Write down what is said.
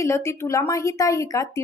ते तुला माहीत आहे का?